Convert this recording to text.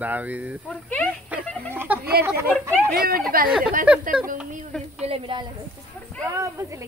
David. ¿Por qué? ¿Por qué? Porque cuando se fue a sentar conmigo, yo le miraba las cosas. ¿Por qué? ¿Cómo se le